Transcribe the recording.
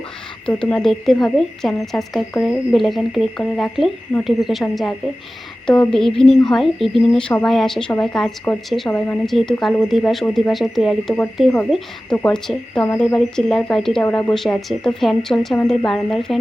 তো তোমরা দেখতে পাবে, চ্যানেল সাবস্ক্রাইব করে bell icon click করে রাখলে নোটিফিকেশন যাবে। তো ইভিনিং হয়, ইভিনিংয়ে সবাই আসে, সবাই কাজ করছে, সবাই মানে যেহেতু কাল অধিবাস, অধিবাসের তৈয়ারি তো করতেই হবে, তো করছে। তো আমাদের বাড়ির চিল্লার পার্টিটা ওরা বসে আছে। তো ফ্যান চলছে, আমাদের বারান্দার ফ্যান।